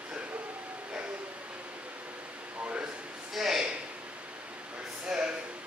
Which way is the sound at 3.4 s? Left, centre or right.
Centre.